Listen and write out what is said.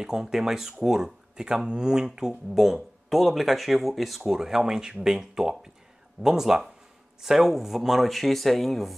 Com tema escuro, fica muito bom. Todo aplicativo escuro, realmente bem top. Vamos lá. Saiu uma notícia em